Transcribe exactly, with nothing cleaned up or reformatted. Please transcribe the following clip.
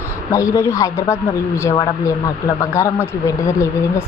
మరి ఈరోజు హైదరాబాద్ మరియు విజయవాడ బులియన్ మార్కెట్లో బంగారం మరియు వెండి ధరలు ఏ విధంగా.